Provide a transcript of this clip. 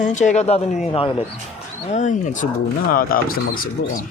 Check out natin din na kayo ulit. Ay, nagsubo na. Kakatapos na magsubo. Oh.